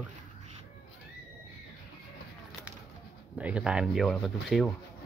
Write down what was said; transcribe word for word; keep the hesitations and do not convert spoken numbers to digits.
Để cái tay mình vô là có chút xíu.